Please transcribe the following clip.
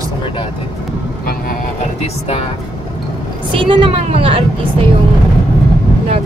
Customer dati. Mga artista. Sino namang mga artista yung